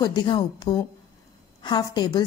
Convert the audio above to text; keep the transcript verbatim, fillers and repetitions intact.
కొద్దిగా ఉప్పు, half table.